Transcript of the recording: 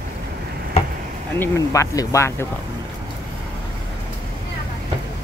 อันนี้มันวัดหรือบ้านหรือเปล่า?